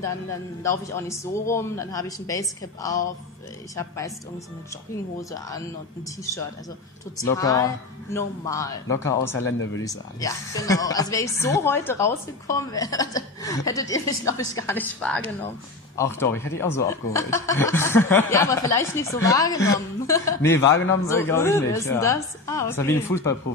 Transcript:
Dann laufe ich auch nicht so rum, dann habe ich ein Basecap auf, ich habe meist irgendwie so eine Jogginghose an und ein T-Shirt, also total locker, normal. Locker aus der Lende, würde ich sagen. Ja, genau. Also wäre ich so heute rausgekommen, hättet ihr mich, glaube ich, gar nicht wahrgenommen. Ach doch, ich hätte dich auch so abgeholt. Ja, aber vielleicht nicht so wahrgenommen. Nee, wahrgenommen so, glaube ich nicht. Wer ist denn das? Ah, okay. Das war wie ein Fußballprofi.